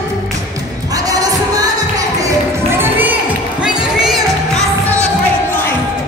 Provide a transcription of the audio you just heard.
I got a survivor back there. Bring it here. Bring it here. I celebrate life.